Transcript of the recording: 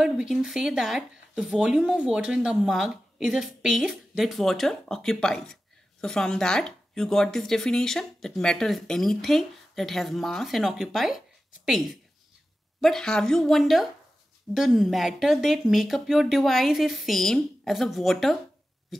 We can say that the volume of water in the mug is a space that water occupies. So from that, you got this definition that matter is anything that has mass and occupy space. But have you wondered the matter that make up your device is same as the water which